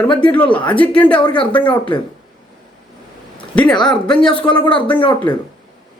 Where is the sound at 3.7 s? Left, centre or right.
Centre.